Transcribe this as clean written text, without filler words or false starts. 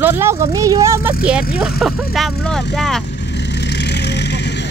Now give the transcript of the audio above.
รถเราก็มีอยู่ เอามาเกตอยู่ ดำรถจ้า